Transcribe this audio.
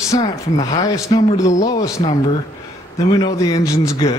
From the highest number to the lowest number, then we know the engine's good.